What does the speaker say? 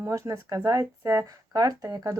Можна сказати, це карта, яка